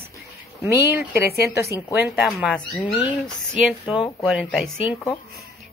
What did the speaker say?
1350 más 1145.